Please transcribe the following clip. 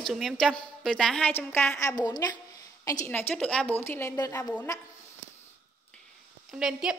Dùm em Trâm với giá 200k A4 nhá. Anh chị nào chốt được A4 thì lên đơn A4 ạ. Em lên tiếp.